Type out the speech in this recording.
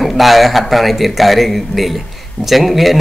ដើរហាត់ប្រាណឯទៀតកើតទេ គឺដេកអញ្ចឹងវា។